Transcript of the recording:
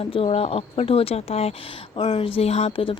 थोड़ा ऑकवर्ड हो जाता है। और यहाँ पे तो।